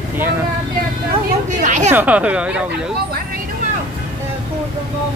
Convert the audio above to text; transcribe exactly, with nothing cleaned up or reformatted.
Nhẹ hả? Nó muốn ghi lại. Rồi đâu dữ. Quả ri đúng không?